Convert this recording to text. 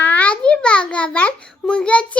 ஆதி பகவன். முகச்சி.